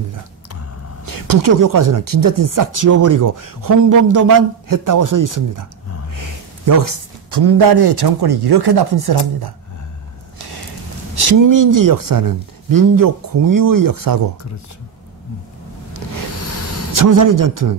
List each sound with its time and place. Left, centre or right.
1.0 s speech: right
11.1 s speech: right
16.3 s a sound: left
16.9 s speech: right